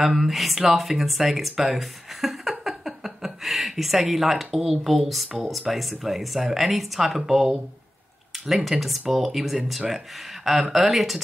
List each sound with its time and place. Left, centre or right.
0.0 s speech: centre